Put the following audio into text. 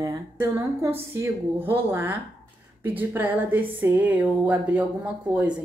Eu não consigo rolar, pedir para ela descer ou abrir alguma coisa.